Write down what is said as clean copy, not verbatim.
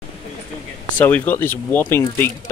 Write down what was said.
So we've got this whopping big